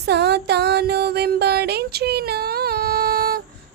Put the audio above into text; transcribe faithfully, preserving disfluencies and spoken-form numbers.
సాతాను వెంబడించిన.